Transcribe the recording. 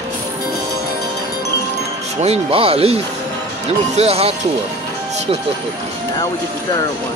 Swing by at least. You will say hi to her. Now we get the third one.